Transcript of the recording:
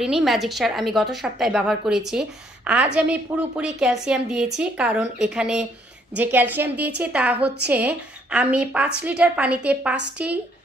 Magic সার আমি গত সপ্তাহে ব্যবহার করেছি। আজ আমি পুরোপুরি ক্যালসিয়াম দিয়েছি, কারণ এখানে যে ক্যালসিয়াম দিয়েছি তা হচ্ছে আমি 5 লিটার পানিতে 5টি